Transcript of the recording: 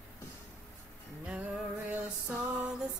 Never really saw this.